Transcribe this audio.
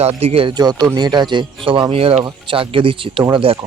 চারদিকের যত নেট আছে সব আমি এরা চাকিয়ে দিচ্ছি, তোমরা দেখো।